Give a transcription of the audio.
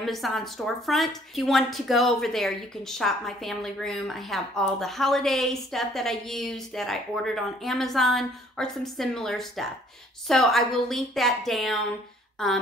Amazon storefront. If you want to go over there, you can shop my family room. I have all the holiday stuff that I used that I ordered on Amazon or some similar stuff. So I will link that down.